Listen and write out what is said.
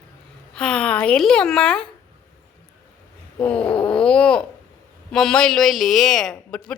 ಹಾಂ, ಎಲ್ಲಿ ಅಮ್ಮ? ಓ, ಮಮ್ಮ ಇಲ್ವ ಇಲ್ಲಿ? ಬಿಟ್ಬಿಟ್ಟು.